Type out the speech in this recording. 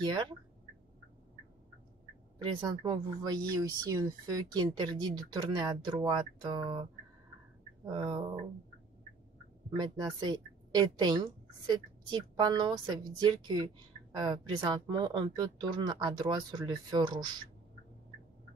Présentement, vous voyez aussi un feu qui interdit de tourner à droite. Maintenant, c'est éteint, cette petite panneau, ça veut dire que présentement, on peut tourner à droite sur le feu rouge.